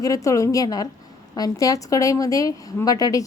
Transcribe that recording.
वगैरे तळून घेणार आणि त्याच कढईमध्ये बटाट्याची.